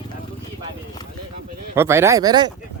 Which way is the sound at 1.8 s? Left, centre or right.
Centre.